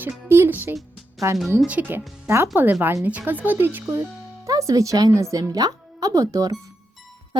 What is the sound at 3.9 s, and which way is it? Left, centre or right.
Speech, right.